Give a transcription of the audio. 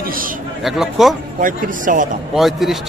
1 লক্ষ 35 চাওয়া দাম। 35।